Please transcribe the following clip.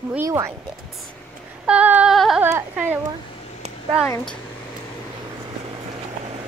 Rewind it. Oh, that kind of rhymed.